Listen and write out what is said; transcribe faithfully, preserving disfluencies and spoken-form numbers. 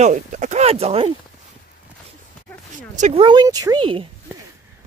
No, God, Don. It's a growing tree.